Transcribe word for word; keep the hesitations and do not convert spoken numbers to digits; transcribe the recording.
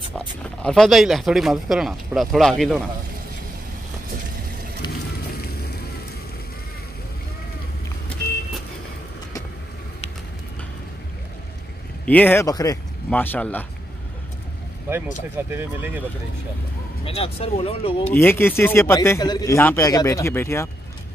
अरफात भाई थोड़ी मदद करो ना, थोड़ा थोड़ा आगे लो ना। ये है बकरे माशाल्लाह। भाई मुझसे खाते हुए मिलेंगे बकरे इंशाल्लाह। मैंने अक्सर बोला हूँ लोगों को। ये किस चीज़ के पत्ते? यहाँ पे आके बैठिए बैठिए आप।